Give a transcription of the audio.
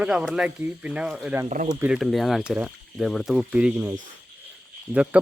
കവറിലാക്കി. പിന്നെ രണ്ടെണ്ണം കുപ്പിയിലിട്ടുണ്ട്, ഞാൻ കാണിച്ചു തരാം. ഇത് ഇവിടുത്തെ കുപ്പിയിലിരിക്കുന്നു ഗൈസ്. ഇതൊക്കെ.